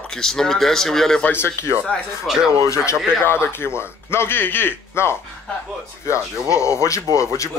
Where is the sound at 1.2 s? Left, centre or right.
Left.